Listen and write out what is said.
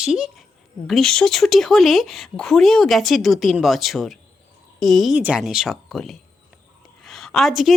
গ্রীষ্ম ছুটি হলে ঘুরেও গেছে 2-3 বছর, এই জানে সকলে। আজকে।